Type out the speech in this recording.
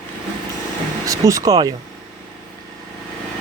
Спускаю.